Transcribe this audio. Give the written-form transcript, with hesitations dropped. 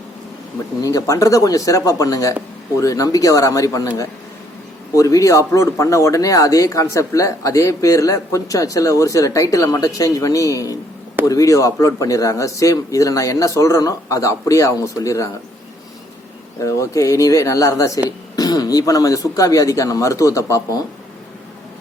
But நீங்கள் பண்ணுறதை கொஞ்சம் சிறப்பாக பண்ணுங்கள், ஒரு நம்பிக்கை வர மாதிரி பண்ணுங்கள். ஒரு வீடியோ அப்லோட் பண்ண உடனே அதே கான்செப்டில் அதே பேரில் கொஞ்சம் ஒரு சில டைட்டிலை மட்டும் சேஞ்ச் பண்ணி ஒரு வீடியோ அப்லோட் பண்ணிடுறாங்க. சேம் இதில் நான் என்ன சொல்கிறேனோ அதை அப்படியே அவங்க சொல்லிடுறாங்க. ஓகே, எனிவே நல்லா இருந்தால் சரி. இப்போ நம்ம இந்த சுக்கா வியாதிக்கான மருத்துவத்தை பார்ப்போம்.